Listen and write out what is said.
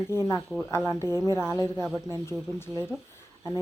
నాకు అలాంటి ఏమీ రాలేదు కాబట్టి నేను చూపించలేదు. అని.